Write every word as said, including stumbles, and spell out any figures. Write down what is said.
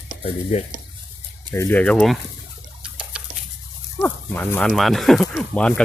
ไปเรื่อยๆ ไปเรื่อยๆครับผม มันมันมัน มัน.